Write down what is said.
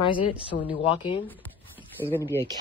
It so when you walk in, there's gonna be a